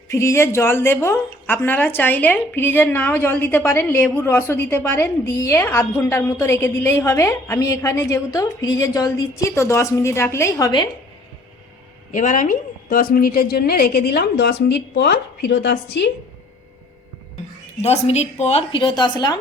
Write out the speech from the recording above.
ফ্রিজের জল দেব। আপনারা চাইলে ফ্রিজের নাও জল দিতে পারেন, লেবুর রসও দিতে পারেন। দিয়ে আধ ঘন্টার মতো রেখে দিলেই হবে। আমি এখানে যেহেতু ফ্রিজের জল দিচ্ছি, তো 10 মিনিট রাখলেই হবে। এবার আমি 10 মিনিটের জন্য রেখে দিলাম। 10 মিনিট পর ফেরত আসছি। 10 মিনিট পর ফেরত আসলাম।